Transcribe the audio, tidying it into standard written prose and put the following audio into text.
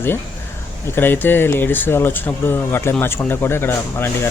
ఇక్కడైతే లేడీస్ వాళ్ళు వచ్చినప్పుడు బట్టలు మార్చకుండా కూడా ఇక్కడ అలాంటి.